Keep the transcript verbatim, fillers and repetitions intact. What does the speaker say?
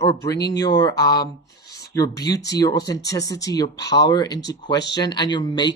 Or bringing your, um, your beauty, your authenticity, your power into question, and you're making